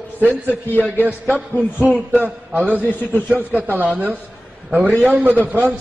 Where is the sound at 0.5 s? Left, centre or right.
Left.